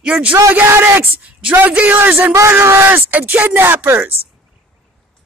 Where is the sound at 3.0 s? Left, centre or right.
Right.